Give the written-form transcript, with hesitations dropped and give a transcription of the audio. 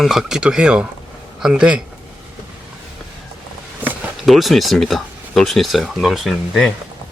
같기도 해요. 한데 넣을 수는 있습니다. 넣을 수는 있어요. 넣을 수 있는데.